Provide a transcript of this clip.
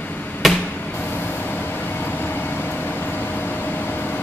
(no speech)